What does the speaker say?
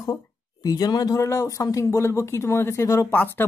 দেখো পিজন মানে ধরে নাও সামথিং বলে দেবো কি তোমার কাছে, ধরো 5টা।